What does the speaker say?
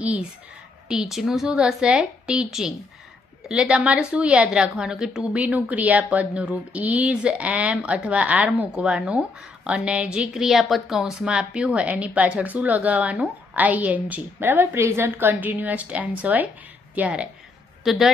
Is. ટીચનું શું થશે? Teaching. એટલે તમારે શું યાદ રાખવાનું કે ટુ બીનું ક્રિયાપદનું રૂપ ઇઝ, એમ અથવા આર મૂકવાનું અને જે ક્રિયાપદ કૌંસમાં આપ્યું હોય એની પાછળ શું લગાવવાનું? આઈએનજી, બરાબર? Present continuous tense હોય ત્યારે. તો ધ